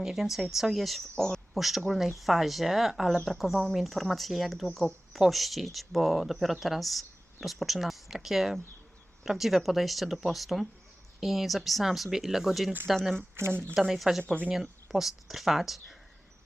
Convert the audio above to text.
Mniej więcej co jeść w poszczególnej fazie, ale brakowało mi informacji, jak długo pościć, bo dopiero teraz rozpoczynam takie prawdziwe podejście do postu i zapisałam sobie, ile godzin w danej fazie powinien post trwać.